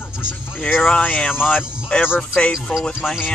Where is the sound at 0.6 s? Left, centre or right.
Left; by 2.9 s centre.